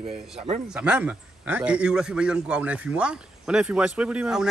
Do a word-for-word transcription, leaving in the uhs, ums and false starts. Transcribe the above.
Ben, ça même. Ça même. Hein? Ben. Et, et où la fumoir, il donne quoi? On a un fumoir? On a un fumoir exprès pour lui, même. Ah, on a.